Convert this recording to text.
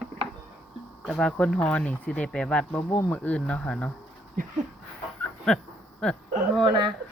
แต่ว่าคนฮอนี่สิได้ไปวัดบ่บุมื้ออื่นเนาะค่ะเนาะ คุณพ่อนะ